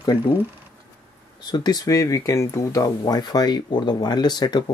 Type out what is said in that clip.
Can do. So this way we can do the Wi-Fi or the wireless setup.